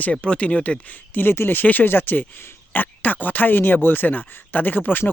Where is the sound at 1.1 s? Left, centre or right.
Left.